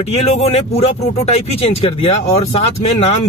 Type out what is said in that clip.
ये लोगों ने पूरा प्रोटोटाइप ही चेंज कर दिया और साथ में नाम।